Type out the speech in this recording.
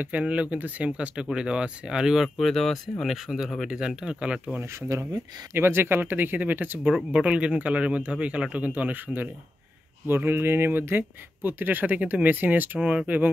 প্যানেলেও কিন্তু সেম কাজটা করে দেওয়া আছে, আরি ওয়ার্ক করে দেওয়া আছে। অনেক সুন্দর হবে ডিজাইনটা, আর কালারটাও অনেক সুন্দর হবে। এবার যে কালারটা দেখিয়ে দেবো এটা হচ্ছে বটল গ্রিন কালারের মধ্যে হবে। এই কালারটাও কিন্তু অনেক সুন্দর। বটল গ্রিনের মধ্যে প্রতিটার সাথে কিন্তু machine stone work এবং